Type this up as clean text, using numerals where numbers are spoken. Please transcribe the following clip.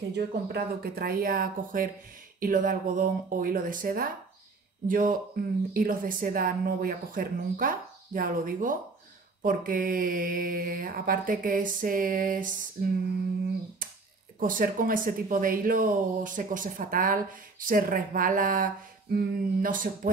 Que yo he comprado que traía a coger hilo de algodón o hilo de seda. Yo hilos de seda no voy a coger nunca, ya os lo digo, porque aparte que ese es, coser con ese tipo de hilo se cose fatal, se resbala, no se puede.